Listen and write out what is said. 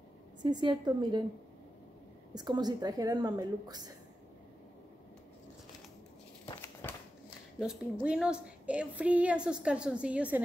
Sí, es cierto, miren. Es como si trajeran mamelucos. Los pingüinos enfrían sus calzoncillos en